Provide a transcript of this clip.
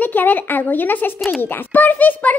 Que haber algo y unas estrellitas. Porfis, por